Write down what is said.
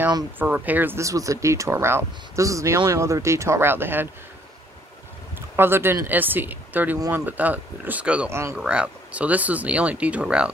Down for repairs. This was the detour route. This is the only other detour route they had, other than SC31, but that just go the longer route. So this is the only detour route.